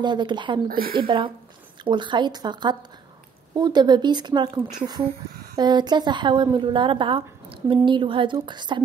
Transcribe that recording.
هذاك الحامل بالابره والخيط فقط. ودبابيس كما راكم تشوفوا 3 حوامل ولا 4 من نيلو هذوك.